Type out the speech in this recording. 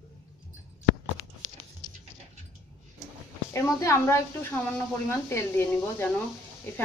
এর মধ্যে আমরা একটু সামান্য পরিমাণ তেল দিয়ে নিব, যেন এই।